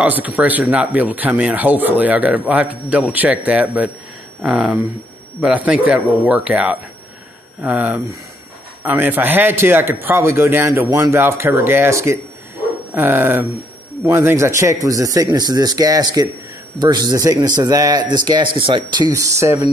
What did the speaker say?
Cause the compressor to not be able to come in. Hopefully, I have to double check that, but I think that will work out. I mean, if I had to, I could probably go down to one valve cover gasket. One of the things I checked was the thickness of this gasket versus the thickness of that. This gasket's like 270.